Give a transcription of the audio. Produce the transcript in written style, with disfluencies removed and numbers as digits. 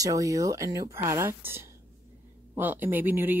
Show you a new product. Well, it may be new to you.